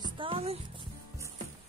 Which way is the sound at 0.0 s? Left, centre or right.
Right.